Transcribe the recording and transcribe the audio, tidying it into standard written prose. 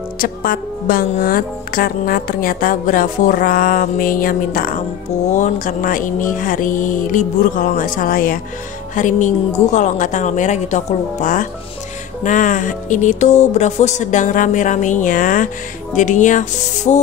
Cepat banget karena ternyata Bravo ramenya minta ampun, karena ini hari libur kalau nggak salah ya, hari Minggu kalau nggak tanggal merah gitu, aku lupa. Nah, ini tuh Bravo sedang rame-ramenya, jadinya full.